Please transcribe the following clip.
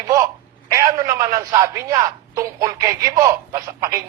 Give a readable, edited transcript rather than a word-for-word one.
Eh ano naman ang sabi niya tungkol kay Gibo? Basta pakinggan.